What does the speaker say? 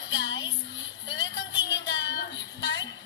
Guys, we will continue the part.